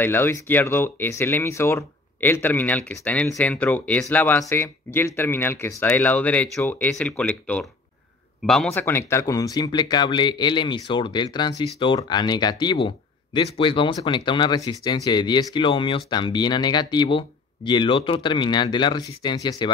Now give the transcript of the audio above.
Del lado izquierdo es el emisor, el terminal que está en el centro es la base y el terminal que está del lado derecho es el colector. Vamos a conectar con un simple cable el emisor del transistor a negativo. Después vamos a conectar una resistencia de 10 kiloohmios también a negativo y el otro terminal de la resistencia se va